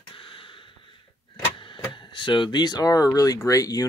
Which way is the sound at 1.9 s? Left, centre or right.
Left.